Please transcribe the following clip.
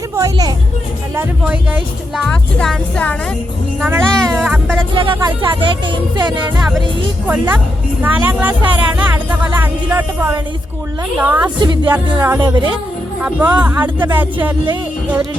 പോയില്ലേ? എല്ലാരും പോയി guys. Last dance ആണ്. നമ്മളെ അമ്പലത്തിലൊക്കെ കളിച്ച അതേ ടീംസ് തന്നെയാണ്. അവർ ഈ കൊല്ലം നാലാം ക്ലാസ്സുകാരാണ്. അടുത്ത കൊല്ലം അഞ്ചിലോട്ട് പോവേണം. ഈ സ്കൂളിൽ ലാസ്റ്റ് വിദ്യാർത്ഥികളാണ് ഇവര്. അപ്പോൾ അടുത്ത ബാച്ചുകാരിൽ ഇവർ.